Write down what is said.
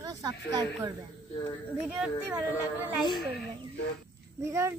Subscribe করবেন। ভিডিওটি ভালো লাগলে লাইক করবেন। ভিডিও।